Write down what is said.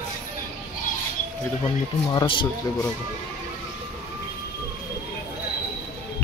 ಇದು ಬಂದ್ಬಿಟ್ಟು ಮಹಾರಾಷ್ಟ್ರದಲ್ಲಿ ಬರೋದು.